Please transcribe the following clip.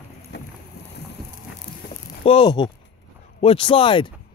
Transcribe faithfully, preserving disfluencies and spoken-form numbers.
Whoa, which side?